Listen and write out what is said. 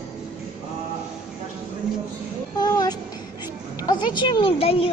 Мама, а зачем мне дали?